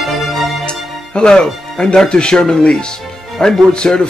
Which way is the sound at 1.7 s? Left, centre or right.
Left.